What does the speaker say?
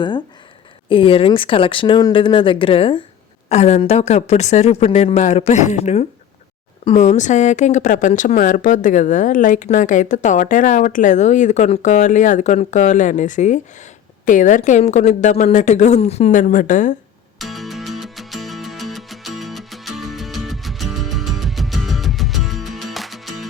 Ear rings కలెక్షనే ఉండేది నా దగ్గర. అదంతా ఒకప్పుడు సార్, ఇప్పుడు నేను మారిపోయాను. మోమ్స్ అయ్యాక ఇంకా ప్రపంచం మారిపోద్ది కదా. లైక్ నాకైతే థాటే రావట్లేదు ఇది కొనుక్కోవాలి అది కొనుక్కోవాలి అనేసి. కేదార్కి ఏం కొనిద్దాం అన్నట్టుగా ఉందన్నమాట.